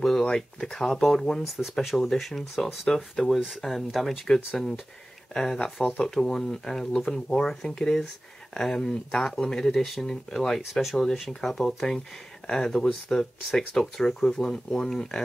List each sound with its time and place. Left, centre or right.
0.0 s a sound: centre
0.6 s speech: centre
1.6 s speech: centre
5.3 s speech: centre
10.7 s speech: centre